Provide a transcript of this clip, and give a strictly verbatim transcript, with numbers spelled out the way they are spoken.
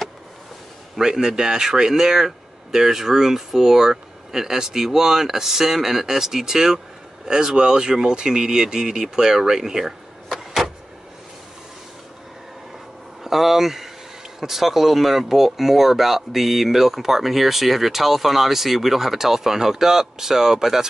Right in the dash, right in there, there's room for an S D one, a SIM, and an S D two, as well as your multimedia D V D player right in here. Um, let's talk a little bit more about the middle compartment here. So you have your telephone. Obviously, we don't have a telephone hooked up, so but that's